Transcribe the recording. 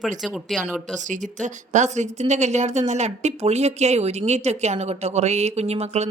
പഠിച്ച കുട്ടിയാണ് കേട്ടോ ശ്രീജിത്ത്. ആ ശ്രീജിത്തിന്റെ കല്യാണത്തിന് നല്ല അടിപൊളിയൊക്കെയായി ഒരുങ്ങിയിട്ടൊക്കെയാണ് കേട്ടോ. കുറേ കുഞ്ഞുമക്കൾ.